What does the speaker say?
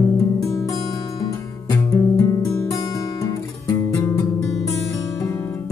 (no speech)